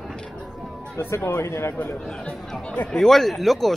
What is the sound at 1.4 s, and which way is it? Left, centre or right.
Speech, left.